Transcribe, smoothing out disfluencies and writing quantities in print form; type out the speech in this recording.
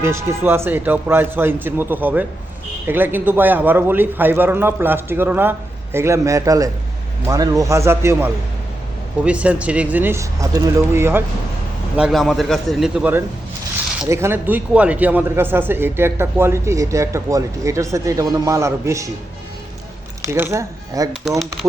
বেশ কিছু আছে, এটাও প্রায় 6 ইঞ্চির মতো হবে। এগুলা কিন্তু ভাই আবারও বলি, ফাইবারও না, প্লাস্টিকেরও না, এগুলা মেটালের, মানে লোহা জাতীয় মাল। খুবই সেন্সিটিভ জিনিস, হাতে নিলেও ইয়ে হয়। লাগলে আমাদের কাছ থেকে নিতে পারেন। আর এখানে দুই কোয়ালিটি আমাদের কাছে আছে, এটা একটা কোয়ালিটি, এটা একটা কোয়ালিটি। এটার সাথে এটা মধ্যে মাল আরও বেশি, ঠিক আছে, একদম।